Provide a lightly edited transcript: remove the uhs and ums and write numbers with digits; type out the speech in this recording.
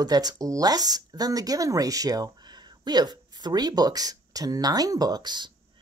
That's less than the given ratio. We have 3 books to 9 books.